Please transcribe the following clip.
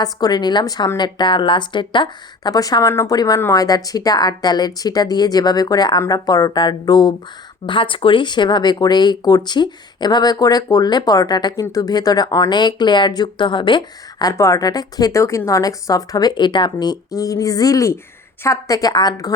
করে নিলাম সামনেরটা আর লাস্টেরটা। তারপর সামান্য পরিমাণ ময়দার ছিটা আর তেলের ছিটা দিয়ে যেভাবে করে আমরা পরোটার ডো ভাজ করি সেভাবে করেই করছি। এভাবে করে করলে পরোটাটা কিন্তু ভেতরে অনেক লেয়ার যুক্ত হবে আর পরোটাটা খেতেও কিন্তু অনেক সফট হবে। এটা আপনি ইজিলি 7 থেকে 8 ঘন্টা।